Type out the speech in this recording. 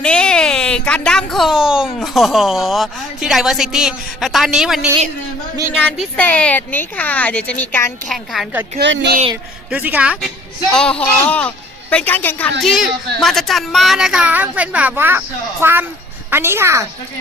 นี่กันดั้มคงโอ้โห ที่ Diversity แต่ตอนนี้วันนี้มีงานพิเศษนี่ค่ะ เดี๋ยวจะมีการแข่งขันเกิดขึ้นนี่ ดูสิคะ โอ้โห เป็นการแข่งขันที่มหัศจรรย์มากนะคะ เป็นแบบว่าความอันนี้ค่ะ